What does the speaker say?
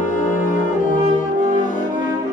(no speech)